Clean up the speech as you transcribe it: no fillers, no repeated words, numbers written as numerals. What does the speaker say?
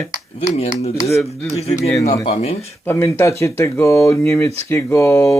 Wymienny dysk i wymienna pamięć. Pamiętacie tego niemieckiego